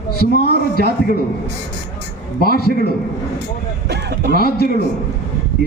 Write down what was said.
ಸುಮಾರು ಜಾತಿಗಳು, ಭಾಷೆಗಳು, ರಾಜ್ಯಗಳು.